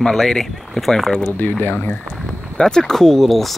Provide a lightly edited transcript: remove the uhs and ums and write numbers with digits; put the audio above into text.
My lady. They're playing with our little dude down here. That's a cool little